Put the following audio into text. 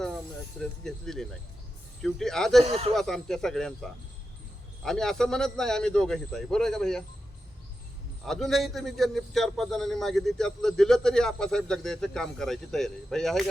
Press घेतलेली नाही. शेवटी आजही विश्वास आमच्या सगळ्यांचा. आम्ही असं म्हणत नाही आम्ही दोघंहीच आहे, बरोबर आहे का भैया? अजूनही तुम्ही ज्यांनी 4-5 जणांनी मागितली त्यातलं दिलं तरी आप्पासाहेब जगदाळेचं काम करायची तयारी आहे. भैया, आहे का?